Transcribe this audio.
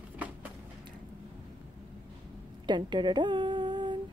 Dun, dun, dun, dun.